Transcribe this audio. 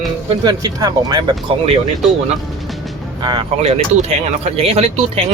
เพื่อนๆคิดภาพออกไหมแบบของเหลวในตู้เนาะ ของเหลวในตู้แท้งอะเนาะอย่างนี้เขาเรียกตู้แท้ง